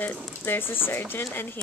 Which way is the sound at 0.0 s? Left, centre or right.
Left.